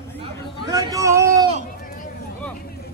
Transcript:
Let go!